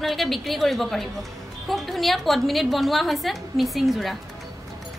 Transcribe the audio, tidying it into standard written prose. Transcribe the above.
আপোনালোকে বিক্ৰী কৰিব পাৰিব। খুব ধুনীয়া পদ্মিনীত বনোৱা হৈছে মিচিং যোৰা।